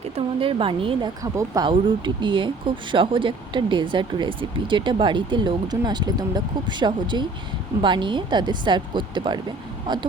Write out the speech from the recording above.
তোমাদের বানিয়ে দেখাবো পাউরুটি দিয়ে খুব সহজ একটা ডেজার্ট রেসিপি, যেটা বাড়িতে লোকজন আসলে তোমরা খুব সহজেই বানিয়ে তাদের সার্ভ করতে পারবে। অথবা।